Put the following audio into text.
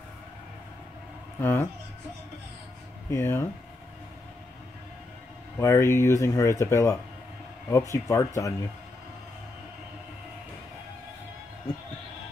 Huh? Yeah. Why are you using her as a pillow? I hope she farts on you.